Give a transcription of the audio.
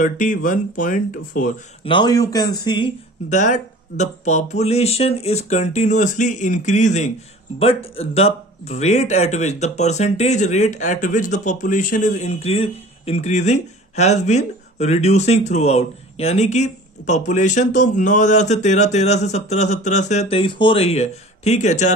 31.4. Now you can see that the population is continuously increasing, but the rate at which, the percentage rate at which the population is increasing has been reducing throughout. यानी कि population तो 9000 से 13, 13 से 17, 17 से 23 हो रही है, ठीक है, 4।